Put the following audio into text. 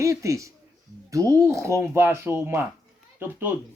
Духом вашого ума. Тобто.